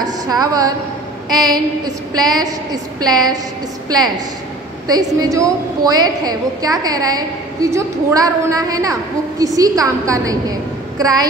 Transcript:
Shower and splash splash splash. तो इसमें जो पोएट है वो क्या कह रहा है कि जो थोड़ा रोना है ना वो किसी काम का नहीं है। क्राइंग।